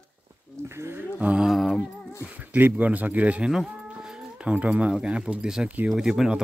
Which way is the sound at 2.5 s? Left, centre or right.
Centre.